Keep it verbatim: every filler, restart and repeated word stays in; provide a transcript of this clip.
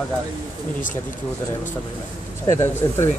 Magari mi rischia di chiudere lo stabilimento. Senta,